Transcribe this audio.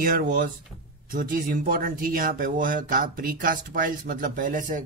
Here was, जो चीज important थी यहाँ पे वो है प्रीकास्ट पाइल्स, मतलब पहले से